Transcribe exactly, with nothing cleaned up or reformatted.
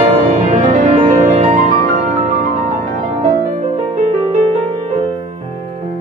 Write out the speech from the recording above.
(no speech)